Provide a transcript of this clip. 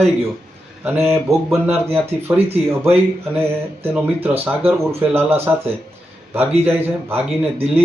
ગયો અને ભોગ બનનાર ત્યાંથી ફરીથી અભય અને તેનો મિત્ર સાગર ઉર્ફે લાલા સાથે ભાગી જાય છે. ભાગીને દિલ્હી.